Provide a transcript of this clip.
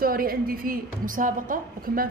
Story عندي في مسابقة، وكمان.